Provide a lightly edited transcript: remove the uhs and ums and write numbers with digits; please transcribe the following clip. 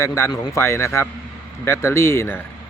รงดันของไฟนะครับ แบตเตอรี่เนี่ย